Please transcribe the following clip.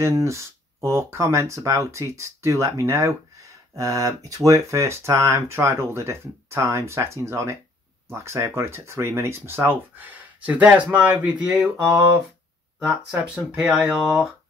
Or comments about it, do let me know. It's worked first time, tried all the different time settings on it. Like I say, I've got it at 3 minutes myself. So there's my review of that Sebson PIR